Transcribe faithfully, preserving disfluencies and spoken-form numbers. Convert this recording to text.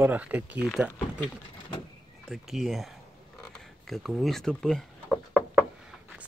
Какие-то тут такие, как выступы.